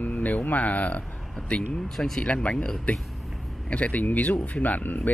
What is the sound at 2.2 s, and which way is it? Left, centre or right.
Speech, left.